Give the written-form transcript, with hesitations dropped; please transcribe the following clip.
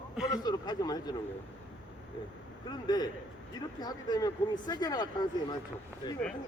팔로스루까지만 해주는 거예요. 예. 그런데 이렇게 하게 되면 공이 세게 나갈 가능성이 많죠. 스윙을.